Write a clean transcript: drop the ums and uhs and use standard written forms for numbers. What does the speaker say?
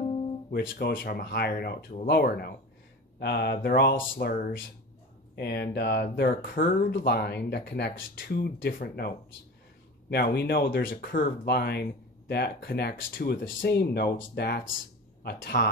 which goes from a higher note to a lower note. They're all slurs, and they're a curved line that connects two different notes. Now we know there's a curved line that connects two of the same notes. That's a tie.